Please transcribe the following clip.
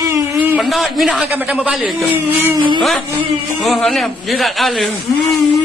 Menot minah akan macam balik. Hah? Oh, aneh, jirat alim.